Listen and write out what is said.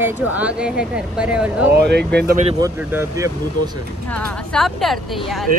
जो आ गए हैं घर पर है वो लोग। और एक बहन तो मेरी बहुत डरती है भूतों से। हाँ सब डरते हैं यार।